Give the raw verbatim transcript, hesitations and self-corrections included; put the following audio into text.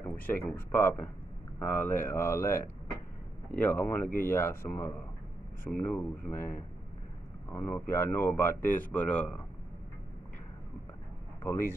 Was shaking, was popping, all that, all that. Yo, I wanna give y'all some uh some news, man. I don't know if y'all know about this, but uh, police.